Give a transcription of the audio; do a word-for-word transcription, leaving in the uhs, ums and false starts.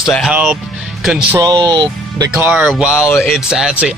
To help control the car while it's actually